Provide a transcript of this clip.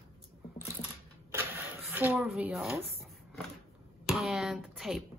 4 reels, and tape.